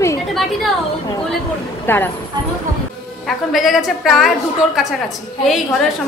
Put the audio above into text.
একটা বাটি দাও, গলে পড়বে। দাঁড়া, এখন বেজে গেছে প্রায় 2টোর কাছাকাছি। এই ঘরের।